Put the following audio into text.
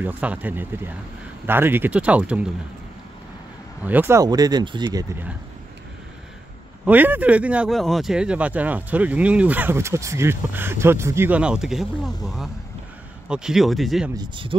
역사가 된 애들이야. 나를 이렇게 쫓아올 정도면. 역사가 오래된 조직 애들이야. 얘네들 왜 그냐고요? 제 애들 봤잖아. 저를 666으로 하고 저 죽이거나 어떻게 해보려고. 길이 어디지? 한번 이 지도.